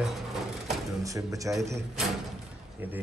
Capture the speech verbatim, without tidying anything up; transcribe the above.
जो उनसे बचाए थे, ये देख।